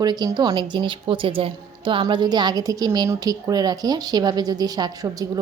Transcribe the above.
করে কিন্তু অনেক জিনিস পচে যায়। তো আমরা যদি আগে থেকেই মেনু ঠিক করে রাখি আর সেভাবে যদি শাক সবজিগুলো।